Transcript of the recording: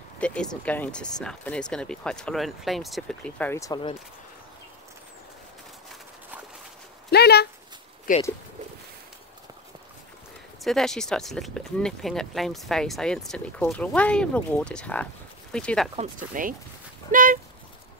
That isn't going to snap and is going to be quite tolerant. Flame's typically very tolerant. Lola! Good. So there she starts a little bit of nipping at Flame's face. I instantly called her away and rewarded her. We do that constantly. No!